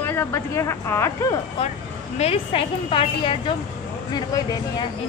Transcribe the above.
अब बज गए हैं 8 और मेरी सेकंड पार्टी है जो मेरे को ही देनी है।